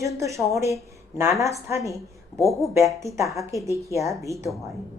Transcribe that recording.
পর্যন্ত শহরে নানা স্থানে বহু ব্যক্তি তাহাকে দেখিয়া ভীত হয়।